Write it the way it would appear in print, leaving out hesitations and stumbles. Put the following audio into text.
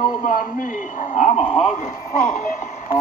Know about me, I'm a hugger. Oh.